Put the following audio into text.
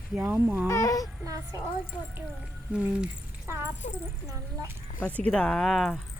ஏம்மா? நான் சோறு போட்டுருவேன். ம். சாப்பிடு நல்லா. பசிக்குதா?